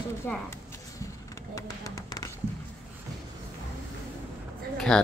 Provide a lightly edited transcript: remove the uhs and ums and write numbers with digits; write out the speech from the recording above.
Cat.